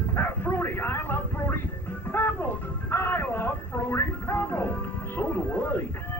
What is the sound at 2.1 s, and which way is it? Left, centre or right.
Music, left.